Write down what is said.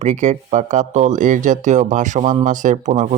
Briquette বা কাতল এর জাতীয় ভাসমান মাছের পোনা।